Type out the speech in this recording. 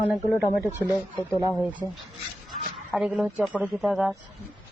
অনেকগুলো টমেটো ছিল, তো তোলা হয়েছে। আর এগুলো হচ্ছে অপরাজিতা গাছ।